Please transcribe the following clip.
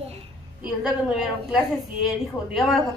Y el día que no hubieron clases y ella dijo, digamos.